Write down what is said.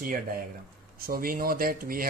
Shear diagram. So we know that we have